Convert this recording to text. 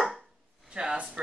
Jasper.